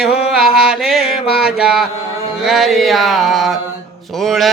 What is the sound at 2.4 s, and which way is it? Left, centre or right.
Mantra, centre.